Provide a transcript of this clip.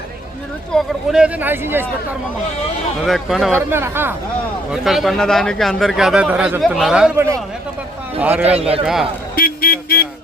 మీరు వచ్చి ఒకటి కొనేది నాశనం చేసి పెడతారు మమ్మల్ని. అదే కొన ధర్మేనా? ఒక్కరు కొన్న దానికి అందరికి అదే ధర చెప్తున్నారా? 6,000 దాకా.